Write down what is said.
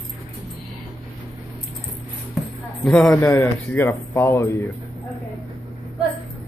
No, no, no. She's gonna follow you. Okay. Look.